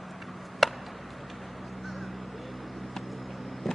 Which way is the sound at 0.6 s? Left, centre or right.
Centre.